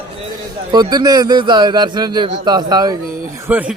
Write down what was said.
పొద్దున్నే ఎందుకు స్వామి దర్శనం చేపిస్తా స్వామికి?